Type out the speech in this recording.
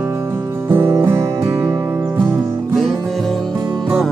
Living in my